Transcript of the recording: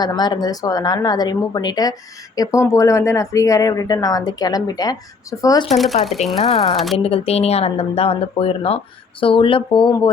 அந்த மாதிரி இருந்தது. ஸோ அதனால் நான் அதை ரிமூவ் பண்ணிவிட்டு எப்பவும் போல் வந்து நான் ஃப்ரீ ஹேரே விட்டுட்டு நான் வந்து கிளம்பிட்டேன். ஸோ ஃபர்ஸ்ட் வந்து பார்த்துட்டிங்கன்னா திண்டுக்கல் தேனி ஆனந்தம் தான் வந்து போயிருந்தோம். ஸோ உள்ளே போகும்போது.